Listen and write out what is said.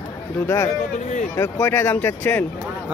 দুধাত। কয়টায় দাম চাচ্ছেন?